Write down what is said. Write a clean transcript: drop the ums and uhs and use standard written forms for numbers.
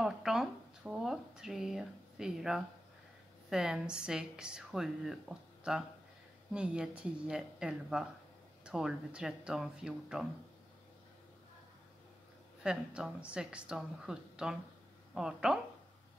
18, 2, 3, 4, 5, 6, 7, 8, 9, 10, 11, 12, 13, 14, 15, 16, 17, 18.